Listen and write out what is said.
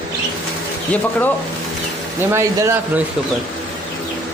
ये पकड़ो, ये मैं इधर रख रहा हूँ इसके ऊपर।